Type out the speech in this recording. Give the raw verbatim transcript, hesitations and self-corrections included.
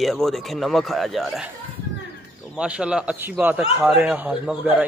ये वो देखें, नमक खाया जा रहा है। तो माशाल्लाह अच्छी बात है, खा रहे हैं, हाजमा वगैरह।